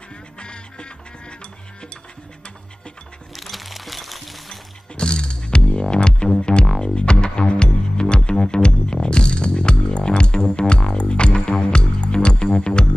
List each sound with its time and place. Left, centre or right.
0.4 s music: left
3.3 s music: centre
4.9 s music: left
11.3 s music: centre
11.6 s music: left